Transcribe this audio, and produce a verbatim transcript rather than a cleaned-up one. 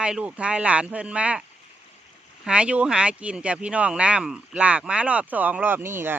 ายลูกทายหลานเพิ่นมา หาอยู่หากินจ้ะพี่น้องน้ำหลากมารอบสองรอบนี้ก็